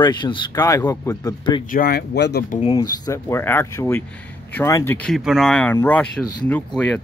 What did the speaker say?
Operation Skyhook with the big giant weather balloons that were actually trying to keep an eye on Russia's nuclear